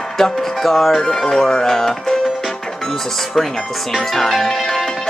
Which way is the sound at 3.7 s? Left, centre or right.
Centre.